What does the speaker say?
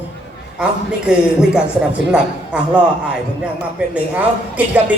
เอานี่คือผู้การสนับสนุนหลักอ่ะล่ออายผมย่างมาเป็นหนึ่งเอากิจกรรม